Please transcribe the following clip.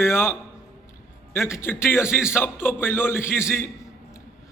آ۔ اک چٹھی اسیں سب توں پہلاں لکھی سی۔